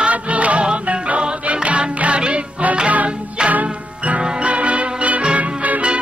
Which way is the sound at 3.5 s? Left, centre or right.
Right.